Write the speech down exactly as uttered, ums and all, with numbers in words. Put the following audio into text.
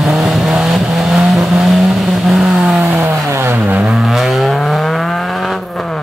(no speech)